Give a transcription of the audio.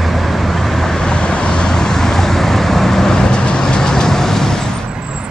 (no speech)